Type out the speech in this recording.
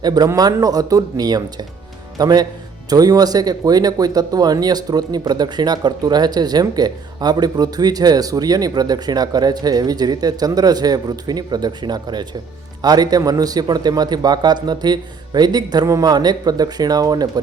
એ બ્રહ્માંડનો અતૂટ નિયમ છે. તમે જોયું હશે કે કોઈને કોઈ તત્વ અન્ય સ્ત્રોતની પ્રદક્ષિણા કરતું રહે છે. જેમ કે આપણી પૃથ્વી છે એ સૂર્યની પ્રદક્ષિણા કરે છે, એવી જ રીતે ચંદ્ર છે એ પૃથ્વીની પ્રદક્ષિણા કરે છે. આ રીતે મનુષ્ય પણ તેમાંથી બાકાત નથી. વૈદિક ધર્મમાં અનેક પ્રદક્ષિણાઓ અને